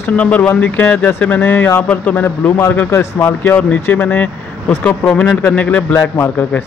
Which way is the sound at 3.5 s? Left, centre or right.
Centre.